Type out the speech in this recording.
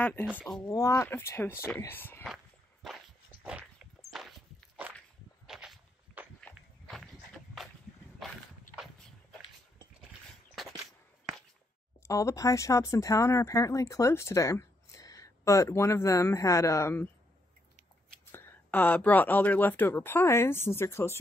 That is a lot of toasties. All the pie shops in town are apparently closed today, but one of them had brought all their leftover pies, since they're closed.